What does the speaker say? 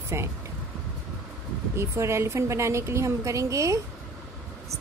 E for elephant बनाने के लिए हम करेंगे।